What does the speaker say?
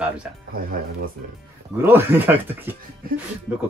あるじゃん。はいはい、ありますね。グローブ磨くときどこ